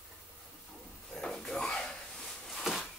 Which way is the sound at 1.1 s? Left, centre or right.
Centre.